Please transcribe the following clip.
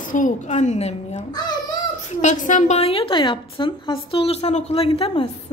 Soğuk annem ya. Bak sen banyo da yaptın. Hasta olursan okula gidemezsin.